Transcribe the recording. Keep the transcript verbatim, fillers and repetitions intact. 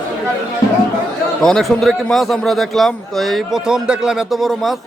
তো অনেক সুন্দর একটি মাছ আমরা দেখলাম। তো এই প্রথম দেখলাম এত বড় মাছ।